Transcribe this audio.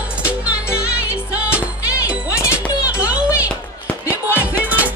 My life so, hey, what them do about we? The boy.